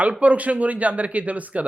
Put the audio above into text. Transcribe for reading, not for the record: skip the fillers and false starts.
కల్పవృక్షం గురించి అందరికీ తెలుసు కదా.